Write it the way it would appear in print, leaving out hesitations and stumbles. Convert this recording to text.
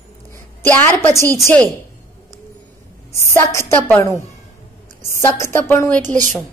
ત્યાર પછી છે સખ્તપણું. સખ્તપણું એટલે શું?